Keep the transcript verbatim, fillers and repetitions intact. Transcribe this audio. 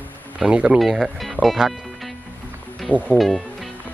ฝั่งนี้ก็มีฮะห้องพัก โอ้โห